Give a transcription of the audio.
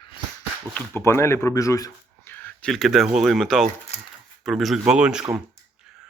Отут по панелі пробіжусь. Тільки де голий метал, пробіжусь балончиком.